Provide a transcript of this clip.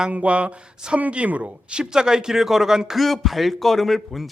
사랑과 섬김으로 십자가의 길을 걸어간 그 발걸음을 본.